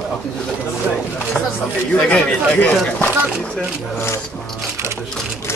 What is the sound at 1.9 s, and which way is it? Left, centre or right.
Speech, centre.